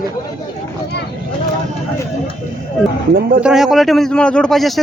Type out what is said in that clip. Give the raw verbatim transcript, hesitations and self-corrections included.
मित्रांनो, ह्या क्वालिटीमध्ये तुम्हाला जोड पाहिजे असेल.